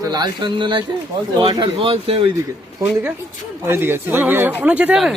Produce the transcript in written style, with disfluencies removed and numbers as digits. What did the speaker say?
লাল চন্দন আছে, ওয়াটারফল সে ওইদিকে। কোন দিকে? ওইদিকে। অনেক যেতে হবে।